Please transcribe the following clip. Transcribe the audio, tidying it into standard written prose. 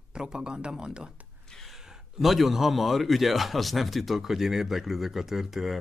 Propaganda mondott? Nagyon hamar, ugye az nem titok, hogy én érdeklődök a történelem.